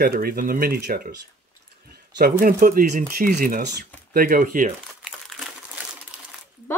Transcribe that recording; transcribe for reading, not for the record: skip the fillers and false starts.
Cheddary than the mini cheddars. So if we're going to put these in cheesiness, they go here.